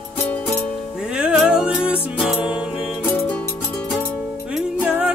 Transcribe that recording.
Early this morning, when I